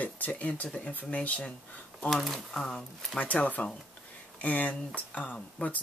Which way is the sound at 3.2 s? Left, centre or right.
Left.